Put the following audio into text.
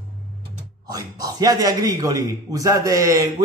Siate agricoli, usate.